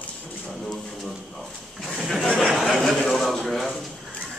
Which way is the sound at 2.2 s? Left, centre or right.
Centre.